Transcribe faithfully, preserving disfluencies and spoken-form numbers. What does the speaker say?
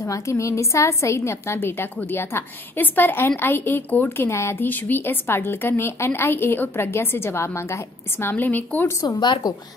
धमाके में निसार सईद ने अपना बेटा खो दिया था। इस पर एनआईए कोर्ट के न्यायाधीश वी एस पाडलकर ने एनआईए और प्रज्ञा से जवाब मांगा है। इस मामले में कोर्ट सोमवार को।